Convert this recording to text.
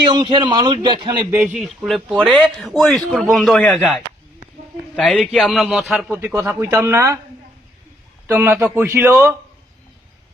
অংশের মানুষ যেখানে বেশি স্কুলে পড়ে, ওই স্কুল বন্ধ হয়ে যায়। তাইলে কি আমরা মথার প্রতি কথা কইতাম না? তোমরা তো কইছিল।